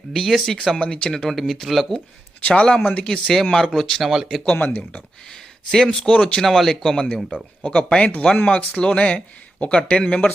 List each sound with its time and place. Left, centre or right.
0.1 s speech: centre
0.8 s speech: centre
2.4 s speech: left; by 4.5 s centre
4.5 s speech: left
5.3 s speech: centre
6.4 s speech: centre
7.8 s speech: left